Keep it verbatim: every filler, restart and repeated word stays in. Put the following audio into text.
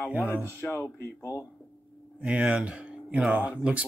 You I wanted to know, show people. and, you know, looks